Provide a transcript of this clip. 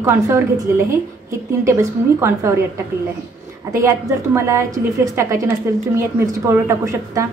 Cornflower घेतलेलं आहे, हे 3 tablespoon मी cornflower यात टाकलेलं आहे. आता यात जर तुम्हाला चिली फ्लेक्स टाकायचे नसतील तर तुम्ही यात मिरची पावडर टाकू शकता.